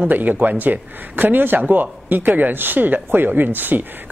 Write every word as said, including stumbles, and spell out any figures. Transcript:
的一个关键。可你有想过，一个人是会有运气？